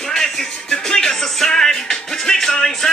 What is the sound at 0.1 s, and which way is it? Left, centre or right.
Music, centre.